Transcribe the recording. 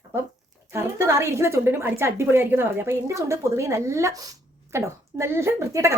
അപ്പം കറുത്ത് നാറിയിരിക്കുന്ന ചുണ്ടിനും അടിച്ച അടിപൊളിയായിരിക്കും എന്ന് പറഞ്ഞു. അപ്പം എന്റെ ചുണ്ട് പൊതുവേ നല്ല കണ്ടോ, നല്ല വൃത്തിയായിട്ട്.